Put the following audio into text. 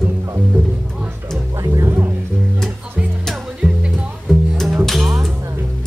I know. Awesome.